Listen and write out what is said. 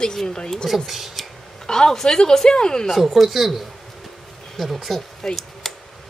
できるからいいんじゃないですか。ああ、それで5000あるんだ。そう、これ強いんだよ。じゃあ6000。はい。